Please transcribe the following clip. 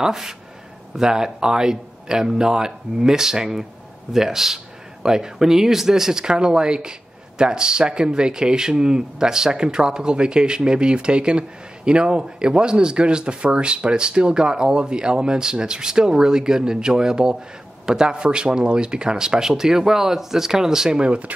That I am not missing this. Like, when you use this, it's kind of like that second vacation, that second tropical vacation maybe you've taken. You know, it wasn't as good as the first, but it's still got all of the elements and it's still really good and enjoyable. But that first one will always be kind of special to you. Well, it's kind of the same way with the